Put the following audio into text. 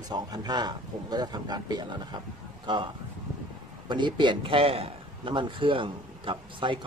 2,500 ผมก็จะทำการเปลี่ยนแล้วนะครับ ก็ วันนี้เปลี่ยนแค่น้ำมันเครื่องกับไส้กร